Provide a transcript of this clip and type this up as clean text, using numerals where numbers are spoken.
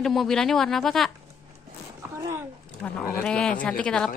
Mobilannya warna apa, Kak? Oranye. Warna oranye. Nanti kita lepas.